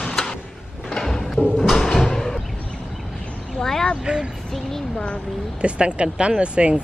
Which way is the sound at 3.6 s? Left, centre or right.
Centre.